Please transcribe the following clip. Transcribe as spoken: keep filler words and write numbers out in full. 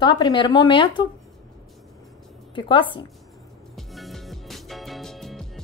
Então, a primeiro momento, ficou assim.